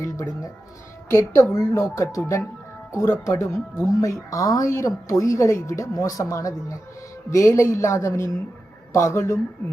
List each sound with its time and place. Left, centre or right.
0.0 s a woman's voice: left